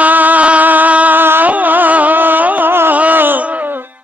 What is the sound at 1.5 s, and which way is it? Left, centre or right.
Carnatic music, right.